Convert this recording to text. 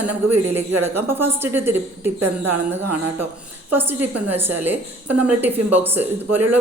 നമുക്ക് വീഡിയോയിലേക്ക് കിടക്കാം. അപ്പോൾ ഫസ്റ്റ് ടിപ്പ് എന്താണെന്ന് കാണാം കേട്ടോ. ഫസ്റ്റ് ടിപ്പ് എന്ന് വെച്ചാൽ ഇപ്പം നമ്മൾ ടിഫിൻ ബോക്സ് ഇതുപോലെയുള്ള